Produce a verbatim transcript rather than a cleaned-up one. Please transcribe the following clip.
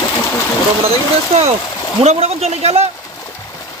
মোটা মোটা দেখি তো, মোটা মোটা কোন চলে গেল।